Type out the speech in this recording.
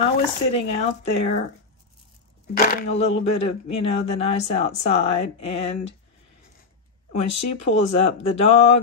I was sitting out there getting a little bit of, you know, the nice outside, and when she pulls up, the dog